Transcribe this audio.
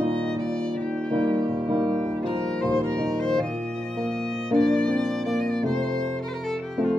(no speech)